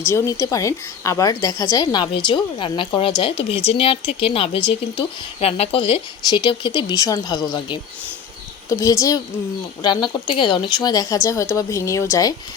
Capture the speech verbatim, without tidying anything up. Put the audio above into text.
ভেজেও নিতে পারেন, আবার দেখা যায় না ভেজেও রান্না করা যায়। তো ভেজে নেওয়ার থেকে না ভেজে কিন্তু রান্না করলে সেটাও খেতে ভীষণ ভালো লাগে। তো ভেজে রান্না করতে গেলে অনেক সময় দেখা যায় হয়তো বা ভেঙেও যায়।